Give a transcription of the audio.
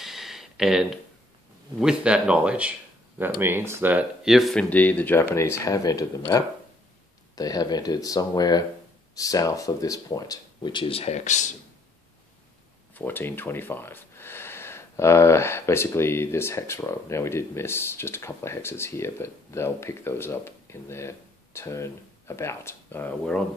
And with that knowledge, that means that if indeed the Japanese have entered the map, they have entered somewhere south of this point, which is hex 1425. Basically this hex row. Now we did miss just a couple of hexes here, but they'll pick those up in their turn about. We're on